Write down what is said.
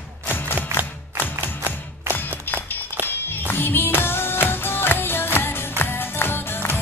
君の声よ遥か届け。